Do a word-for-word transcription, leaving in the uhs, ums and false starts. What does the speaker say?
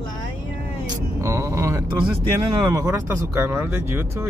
Playa, en... Oh, entonces tienen a lo mejor hasta su canal de YouTube.